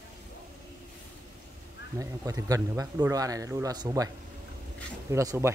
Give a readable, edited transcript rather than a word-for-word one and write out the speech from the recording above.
Đấy, em quay thật gần cho bác. Đôi loa này là đôi loa số 7. Đôi loa số 7.